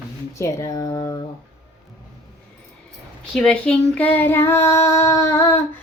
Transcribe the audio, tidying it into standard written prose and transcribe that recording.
శివశంకరా.